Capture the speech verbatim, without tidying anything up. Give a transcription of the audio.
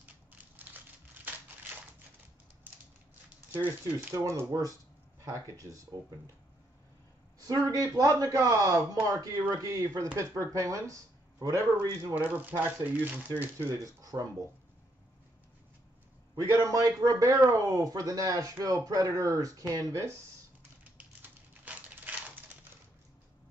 Series two, still one of the worst packages opened. Sergei Plotnikov, marquee rookie for the Pittsburgh Penguins. For whatever reason, whatever packs they use in Series two, they just crumble. We got a Mike Ribeiro for the Nashville Predators canvas.